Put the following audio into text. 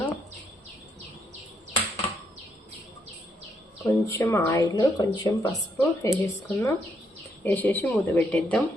కొంచెం ఆయిల్, కొంచెం పసుపు వేసేసుకుందాం. వేసేసి మూత పెట్టేద్దాం.